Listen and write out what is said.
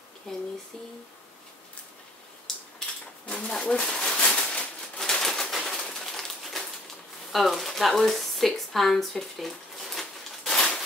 Can you see? And that was, oh, that was £6.50.